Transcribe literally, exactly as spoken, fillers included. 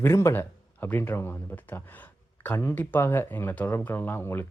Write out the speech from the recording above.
விரும்பலை அப்படின்றவங்க வந்து பார்த்தா கண்டிப்பாக எங்களை தொடர்பு கொள்ளலாம். உங்களுக்கு.